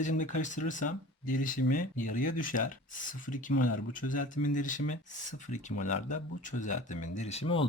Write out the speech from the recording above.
Hacimde karıştırırsam derişimi yarıya düşer. 0,2 molar bu çözeltimin derişimi, 0,2 molar da bu çözeltimin derişimi oldu.